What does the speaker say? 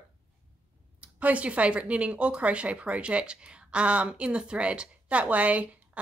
Post your favorite knitting or crochet project in the thread. That way,